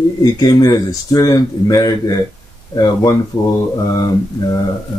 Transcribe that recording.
He came here as a student. He married a wonderful